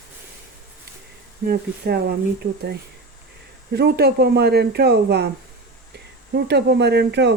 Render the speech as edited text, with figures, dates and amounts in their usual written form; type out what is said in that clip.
Napisała mi tutaj. Żółto-pomarańczowa. Żółto-pomarańczowa.